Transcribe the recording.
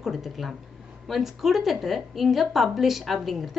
கொடுத்துக்கலாம். ஒன்ஸ் கொடுத்துட்டு இங்கே பப்ளிஷ் அப்படிங்கிறது.